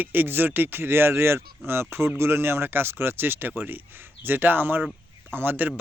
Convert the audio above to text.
Exotic rare rare ফ্রুটগুলো নিয়ে আমরা কাজ করার চেষ্টা করি, যেটা আমাদের।